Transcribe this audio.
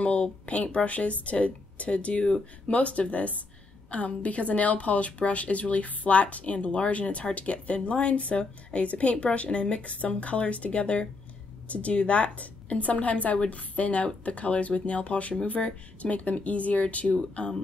Paint brushes to do most of this, because a nail polish brush is really flat and large and it's hard to get thin lines, so I use a paintbrush and I mix some colors together to do that. And sometimes I would thin out the colors with nail polish remover to make them easier to